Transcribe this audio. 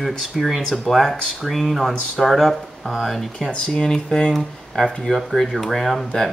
You experience a black screen on startup and you can't see anything after you upgrade your RAM, that